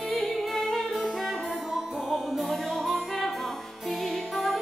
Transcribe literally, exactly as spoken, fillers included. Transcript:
見えるけれどこの両手は光。